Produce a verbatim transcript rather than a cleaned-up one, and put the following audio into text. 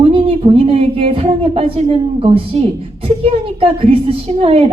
본인이 본인에게 사랑에 빠지는 것이 특이하니까 그리스 신화에.